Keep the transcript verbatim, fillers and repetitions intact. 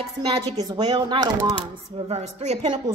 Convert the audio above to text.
Magic as well. Knight of Wands reverse. Three of Pentacles.